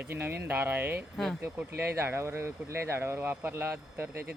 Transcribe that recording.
त्याची नवीन धार आहे. जर तो कुठल्याही झाडावर वापरला तर त्याची.